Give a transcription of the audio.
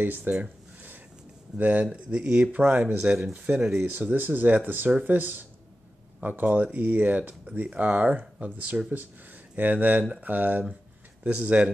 There. Then the E prime is at infinity. So this is at the surface. I'll call it E at the R of the surface. And then this is at